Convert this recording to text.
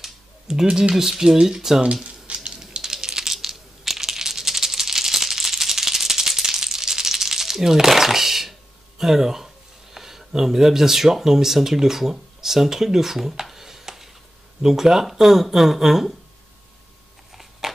2 dés de spirit. Et on est parti. Alors. Non mais là bien sûr, non mais c'est un truc de fou. Hein. C'est un truc de fou. Hein. Donc là, 1, 1, 1.